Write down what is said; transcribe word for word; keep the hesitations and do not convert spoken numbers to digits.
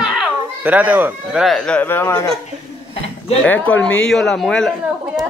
Espérate vos, espérate, vamos acá. Es colmillo la muela.